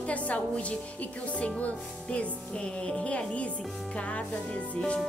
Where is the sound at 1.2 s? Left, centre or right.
Left.